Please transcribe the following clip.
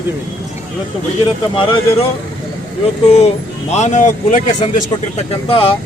ಇವತ್ತು ಭಗೀರಥ ಮಹಾರಾಜರು ಇವತ್ತು ಮಾನವ ಕುಲಕ್ಕೆ ಸಂದೇಶ ಕೊಟ್ಟಿರ್ತಕ್ಕಂಥ.